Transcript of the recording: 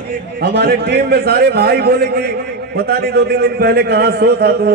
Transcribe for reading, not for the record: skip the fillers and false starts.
हमारे टीम में सारे भाई बोले कि पता नहीं 2-3 दिन पहले कहाँ सो था तू।